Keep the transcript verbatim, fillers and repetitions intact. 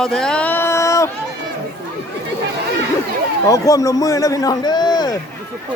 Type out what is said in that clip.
แถว ขอความร่วมมือนะพี่น้องเด้อ.